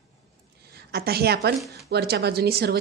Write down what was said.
आता हे आपण वरच्या बाजूनी सर्व.